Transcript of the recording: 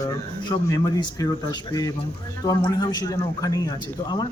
সব মেমোরিজ ফেরত আসবে এবং তোমার মনে হবে সে যেন ওখানেই আছে। তো আমার।